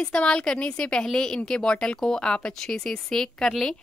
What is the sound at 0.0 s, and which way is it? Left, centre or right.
A woman's voice, left.